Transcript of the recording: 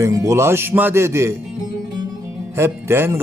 Bulaşma dedi. Hepten.